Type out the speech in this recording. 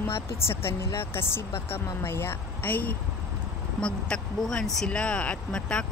Lumapit sa kanila kasi baka mamaya ay magtakbuhan sila at matakot.